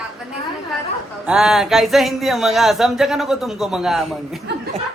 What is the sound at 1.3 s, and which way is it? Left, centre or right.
Speech, centre.